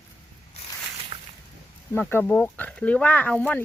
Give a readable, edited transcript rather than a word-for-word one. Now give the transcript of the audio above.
มะกระบก หรือว่าอัลมอนด์